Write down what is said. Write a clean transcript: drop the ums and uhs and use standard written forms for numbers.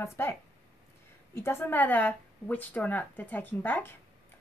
Back. It doesn't matter which donut they're taking back.